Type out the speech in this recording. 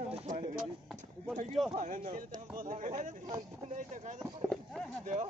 ऊपर खींचो। नहीं तो।